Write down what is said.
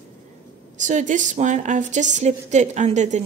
So this one, I've just slipped it under the